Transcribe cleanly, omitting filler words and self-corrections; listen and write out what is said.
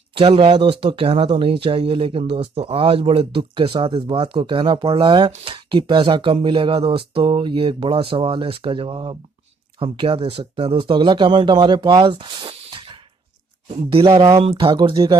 चल रहा है दोस्तों, कहना तो नहीं चाहिए, लेकिन दोस्तों आज बड़े दुख के साथ इस बात को कहना पड़ रहा है कि पैसा कब मिलेगा। दोस्तों ये एक बड़ा सवाल है, इसका जवाब हम क्या दे सकते हैं। दोस्तों अगला कमेंट हमारे पास दिलाराम ठाकुर जी का।